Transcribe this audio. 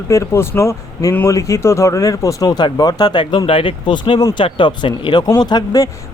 প্রশ্ন, নিম্নলিখিত ধরনের প্রশ্নও থাকবে, অর্থাৎ একদম ডাইরেক্ট প্রশ্ন এবং চারটে অপশন এরকমও থাকবে।